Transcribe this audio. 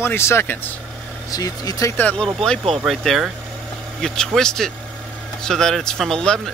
20 seconds. So you take that little light bulb right there, you twist it so that it's from 11.